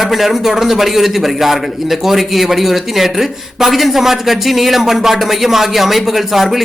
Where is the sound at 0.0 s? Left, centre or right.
Centre.